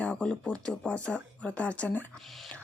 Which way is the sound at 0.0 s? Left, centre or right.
Centre.